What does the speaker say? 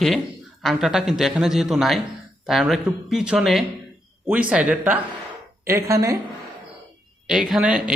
আংটাটা কিন্তু এখানে যেহেতু নাই, তাই আমরা একটু পিছনে ওই সাইডেরটা এখানে এখানে।